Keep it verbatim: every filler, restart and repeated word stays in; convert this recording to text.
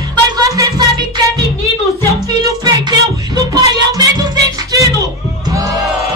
Mas você sabe que é menino, seu filho perdeu, do pai é o mesmo destino.